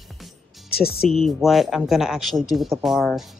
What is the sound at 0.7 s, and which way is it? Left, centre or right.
Speech, left.